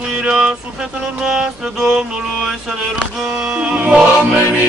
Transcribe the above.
Mântuirea sufletelor noastre Domnului să ne rugăm. Doamne,